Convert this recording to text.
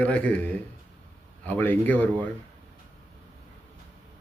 பிறகு அவள் எங்கே வருவாள்?